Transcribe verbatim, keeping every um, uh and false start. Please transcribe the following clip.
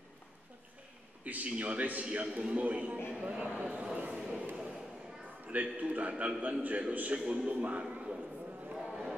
Il Signore sia con voi. Lettura dal Vangelo secondo Marco.